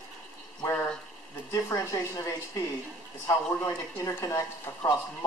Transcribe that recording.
Where the differentiation of HP is how we're going to interconnect across.